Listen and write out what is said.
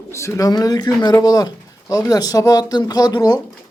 Selamünaleyküm, merhabalar. Abiler, sabah attığım kadro.